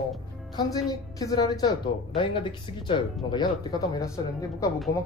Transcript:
完全に削られちゃうとラインができすぎちゃうのが嫌だって方もいらっしゃるんで、僕はごま